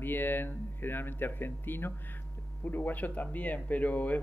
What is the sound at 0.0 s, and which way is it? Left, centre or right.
Speech, left.